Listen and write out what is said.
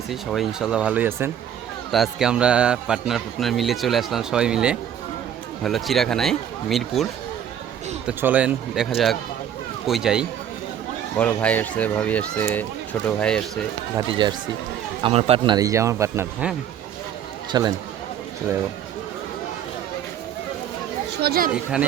সবাই ইনশাল্লাহ ভালোই আছেন। তো আজকে আমরা পার্টনার পার্টনার মিলে চলে আসলাম সবাই মিলে হলো চিড়িয়াখানায় মিরপুর। তো চলেন দেখা যাক কই যাই। বড় ভাই আসছে, ভাবি আসছে, ছোট ভাই আসছে, ভাতিজা আসছি, আমার পার্টনার, এই যে আমার পার্টনার। হ্যাঁ চলেন চলে যাবো। এখানে।